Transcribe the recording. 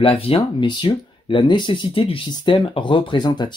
Là vient, messieurs, la nécessité du système représentatif.